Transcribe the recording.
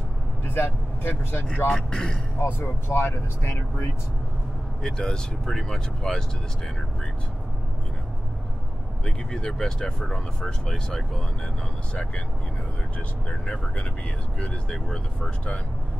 Does that 10% drop also apply to the standard breeds? It does. It pretty much applies to the standard breeds. You know, they give you their best effort on the first lay cycle, and then on the second, you know, they're never going to be as good as they were the first time.